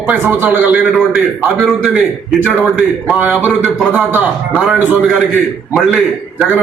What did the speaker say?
30 సంవత్సరాలుగా లేనటువంటి అభివృద్ధిని ఇచ్చినటువంటి మా అభివృద్ధి ప్రదాత నారాయణ స్వామి గారికి మళ్ళీ జగన్.